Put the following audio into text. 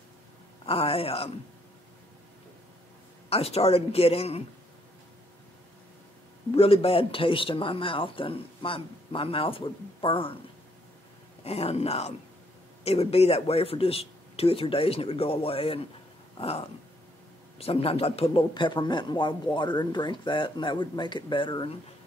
I started getting really bad taste in my mouth, and my mouth would burn. And it would be that way for just 2 or 3 days, and it would go away. And sometimes I'd put a little peppermint in my water and drink that, and that would make it better. And